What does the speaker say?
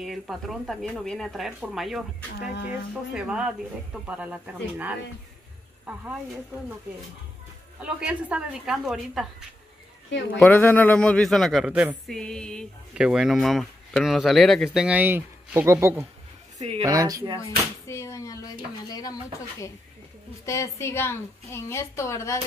El patrón también lo viene a traer por mayor. O sea que esto se va directo para la terminal. Sí, pues. Ajá, y esto es a lo que él se está dedicando ahorita. Qué bueno. Por eso no lo hemos visto en la carretera. Sí. Qué bueno, mamá. Pero nos alegra que estén ahí poco a poco. Sí, gracias. Bueno, sí, doña Loidi, me alegra mucho que ustedes sigan en esto, ¿verdad?